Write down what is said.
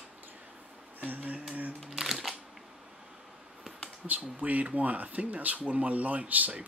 And that's a weird wire. I think that's one of my lightsaber.